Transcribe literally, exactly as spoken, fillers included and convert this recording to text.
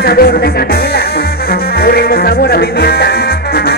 Sabor de canela, o ritmo sabor a pimienta.